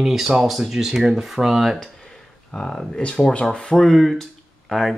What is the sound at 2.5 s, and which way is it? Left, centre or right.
Speech, centre.